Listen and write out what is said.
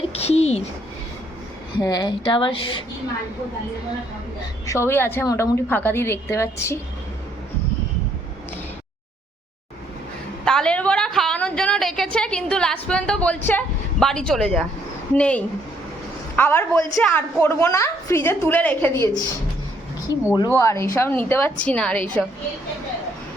ক্ষীর, হ্যাঁ এটা আবার সবই আছে মোটামুটি, ফাঁকা দিয়ে দেখতে পাচ্ছি। তালের বড়া খাওয়ানোর জন্য ডেকেছে, কিন্তু লাস্ট পর্যন্ত বলছে বাড়ি চলে যা, নেই। আবার বলছে আর করবো না, ফ্রিজে তুলে রেখে দিয়েছি। কি বলবো আর, এইসব নিতে পারছি না আর এইসব।